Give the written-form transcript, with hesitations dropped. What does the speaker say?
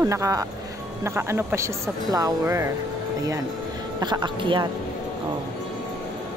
Naka ano pa siya sa flower. Ayan. Nakaakyat. Oh.